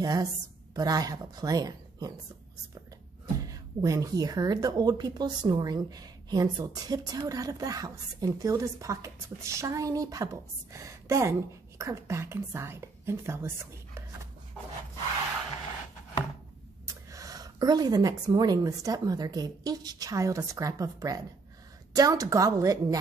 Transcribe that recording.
Yes, but I have a plan, Hansel whispered. When he heard the old people snoring, Hansel tiptoed out of the house and filled his pockets with shiny pebbles. Then he crept back inside and fell asleep. Early the next morning, the stepmother gave each child a scrap of bread. Don't gobble it now.